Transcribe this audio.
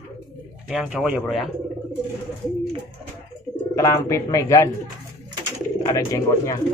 Ini yang cowok ya bro ya. Kelampit Megan, ada jenggotnya.